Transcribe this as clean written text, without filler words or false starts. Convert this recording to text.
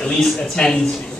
At least attend.